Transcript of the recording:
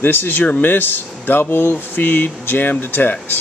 This is your Miss Double Feed Jam Detex.